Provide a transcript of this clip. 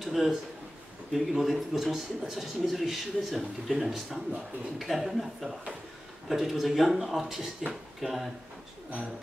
To the, you know, there was no such a thing as racialism. They didn't understand that. They wasn't clever enough for that. But it was a young artistic